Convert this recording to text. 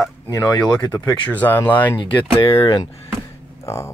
You know, you look at the pictures online, you get there, and